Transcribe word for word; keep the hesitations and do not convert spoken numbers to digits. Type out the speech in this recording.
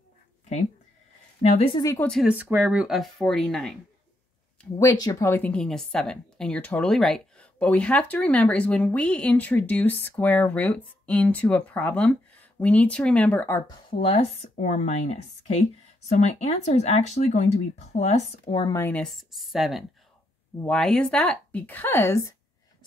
Okay. Now this is equal to the square root of forty-nine, which you're probably thinking is seven, and you're totally right. What we have to remember is when we introduce square roots into a problem, we need to remember our plus or minus, okay? So my answer is actually going to be plus or minus seven. Why is that? Because